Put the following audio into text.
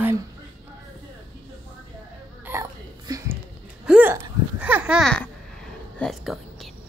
Ow. Haha. Let's go and get